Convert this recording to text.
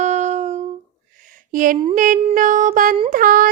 ఎన్నెన్నో బంధాలు.